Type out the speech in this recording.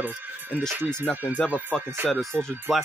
In the streets, nothing's ever fucking settled. Soldiers blast.